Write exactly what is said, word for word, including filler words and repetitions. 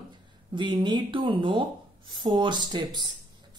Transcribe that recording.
We need to know four steps.